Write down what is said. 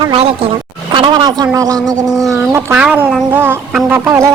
Violet நிறம். கடகராசி அன்பர்களே, இன்னைக்கு நீங்கள் வந்து டிராவல் வந்து பண்ணுறப்ப வெளியில்.